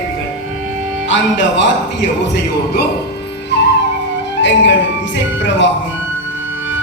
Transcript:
அந்த வாத்திய ஓசையோடு எங்கள் இசை பிரவாகம்.